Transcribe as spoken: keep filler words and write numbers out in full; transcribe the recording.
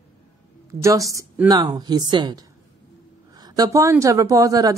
Just now, he said. The Punch have reported that.